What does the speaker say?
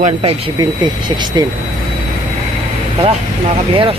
15 70 16. Tara mga kabiyaheros.